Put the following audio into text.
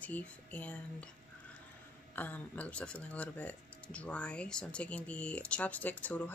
Teeth, and my lips are feeling a little bit dry, so I'm taking the Chapstick Total.